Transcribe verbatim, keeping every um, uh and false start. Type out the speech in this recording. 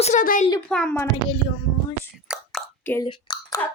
Bu sırada elli puan bana geliyormuş. Gelir.